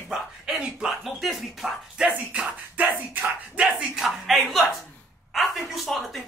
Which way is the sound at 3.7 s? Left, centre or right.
Centre.